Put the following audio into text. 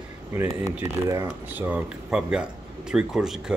When it emptied it out, so I've probably got 3/4 a cup.